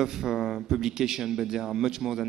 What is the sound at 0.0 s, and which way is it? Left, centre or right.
A man's voice, centre.